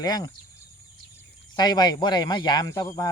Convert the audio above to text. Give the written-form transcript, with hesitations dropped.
แรง ใส่ไว้บ่ได้มายามแต่ว่า